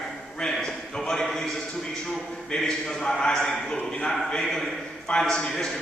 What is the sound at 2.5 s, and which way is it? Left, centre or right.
A man's voice, centre.